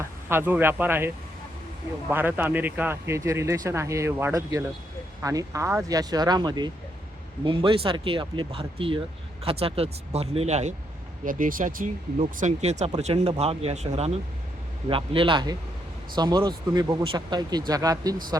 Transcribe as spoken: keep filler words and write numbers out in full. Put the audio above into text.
हा जो व्यापार आहे, भारत अमेरिका हे जे रिलेशन आहे हे वाढत गेलं आणि आज या शहरामध्ये मुंबईसारखे आपले भारतीय खचाखच भरलेले आहे. या देशाची लोकसंख्येचा प्रचंड भाग या शहरानं व्यापलेला आहे. समोरच तुम्ही बघू शकताय की जगातील सर्व.